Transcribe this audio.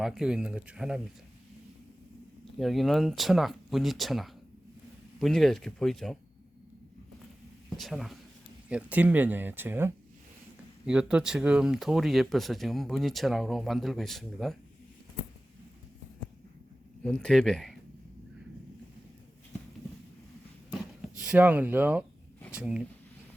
아끼고 있는 것 중 하나입니다. 여기는 천악, 무늬 천악. 무늬가 이렇게 보이죠? 천악. 뒷면이에요, 지금. 이것도 지금 돌이 예뻐서 지금 무늬 천악으로 만들고 있습니다. 이건 대배. 수양을요, 지금.